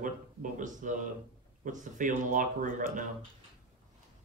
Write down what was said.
What's the feel in the locker room right now?